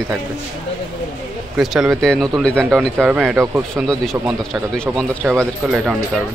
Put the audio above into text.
থাকবে। ক্রিস্টাল বেতে নতুন ডিজাইনটাও নিতে পারবেন, এটাও খুব সুন্দর, 250 টাকা। 250 টাকা বাজেট করলে এটাও নিতে পারবেন।